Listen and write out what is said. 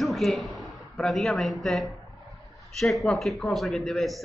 Che praticamente c'è qualche cosa che deve essere.